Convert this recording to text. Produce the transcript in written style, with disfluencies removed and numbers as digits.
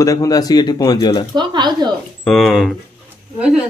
ଦେଖନ୍ତୁ, ଆସିକି ଏଠି ପହଞ୍ଚିଗଲା। କଣ ଖାଉଛ? ହଁ।